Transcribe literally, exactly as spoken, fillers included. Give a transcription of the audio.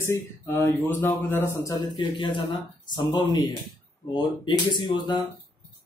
योजनाओं के द्वारा संचालित किया जाना संभव नहीं है और एक जैसी योजना।